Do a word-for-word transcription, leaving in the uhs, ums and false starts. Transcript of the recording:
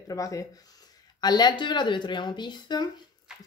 Provate a leggervela, dove troviamo Pif.